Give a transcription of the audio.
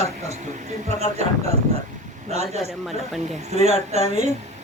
असतो. तीन प्रकारचे हट्ट असतात. मला पण घ्या. स्त्री हट्ट आणि.